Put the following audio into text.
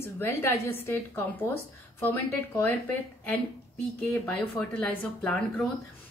Well digested compost, fermented coir pith, NPK biofertilizer plant growth.